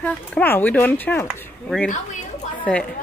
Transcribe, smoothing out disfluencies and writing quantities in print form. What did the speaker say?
Come on, we doing a challenge. Ready? Set.